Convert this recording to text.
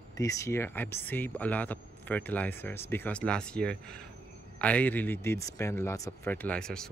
This year I've saved a lot of fertilizers because last year I really did spend lots of fertilizers.